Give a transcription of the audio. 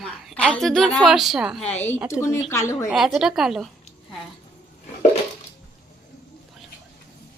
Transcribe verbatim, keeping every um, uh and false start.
এত দূর ফর্সা। হ্যাঁ, এইটুকুনি কালো হয়ে আর এতটা কালো। হ্যাঁ।